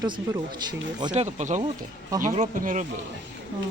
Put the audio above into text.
Розберу, чи є це. От це позолоти Європа не робила.